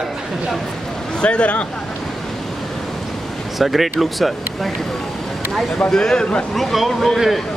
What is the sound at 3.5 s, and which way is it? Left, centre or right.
Speech, centre.